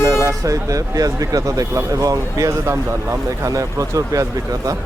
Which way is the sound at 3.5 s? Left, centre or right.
Right.